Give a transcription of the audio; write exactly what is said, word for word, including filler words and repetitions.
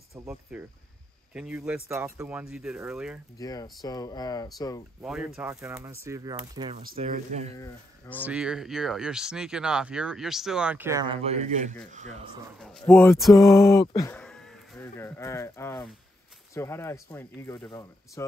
To look through. Can you list off the ones you did earlier? Yeah. So, uh, so while you're talking, I'm gonna see if you're on camera. Stay right there. Yeah, yeah, yeah. See, you're you're you're sneaking off. You're you're still on camera, but okay, okay, you're good. Good, good, good. I'm still on camera. What's up? There you go. All right. Um, so how do I explain ego development? So.